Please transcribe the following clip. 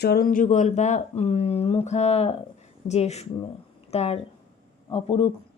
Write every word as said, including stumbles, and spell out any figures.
চরণযুগল বা মুখা যে তার অপরূপ।